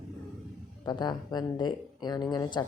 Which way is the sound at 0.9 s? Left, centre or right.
Centre.